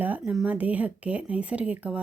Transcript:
ನಮ್ಮ ದೇಹಕ್ಕೆ ನೈಸರ್ಗಿಕವಾದ.